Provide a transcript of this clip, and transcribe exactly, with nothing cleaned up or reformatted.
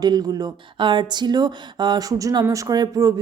মডেলগুলো। আর ছিল সূর্য নমস্কারের পুরো।